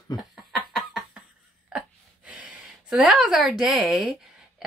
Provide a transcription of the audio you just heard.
So that was our day.